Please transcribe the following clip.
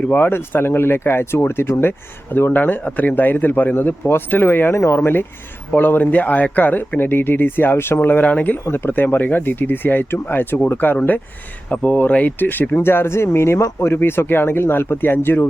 ഒരുപാട് സ്ഥലങ്ങളിലേക്ക് അയച്ചു കൊടുത്തിട്ടുണ്ട്. അതുകൊണ്ടാണ് അത്രയും ധൈര്യത്തിൽ പറയുന്നത്. പോസ്റ്റൽ വഴിയാണ് normally all over India അയക്കാറ്. പിന്നെ DTDC ആവശ്യമുള്ളവരാണെങ്കിൽ ഒന്ന് പ്രത്യേകം പറയുക, DTDC ആയിട്ടും അയച്ചു കൊടുക്കാറുണ്ട്. അപ്പോൾ rate, shipping charge minimum ഒരു പീസൊക്കെ ആണെങ്കിൽ 45 രൂപ.